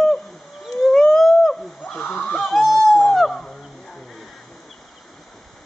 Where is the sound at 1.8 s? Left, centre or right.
Centre.